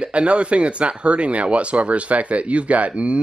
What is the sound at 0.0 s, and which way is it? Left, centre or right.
Speech, right.